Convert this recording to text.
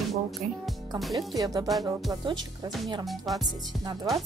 иголкой. К комплекту я добавила платочек размером 20 на 20.